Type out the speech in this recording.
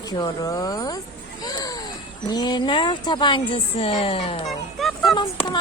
Bakıyoruz. Bir Nerf tabancası. Tamam.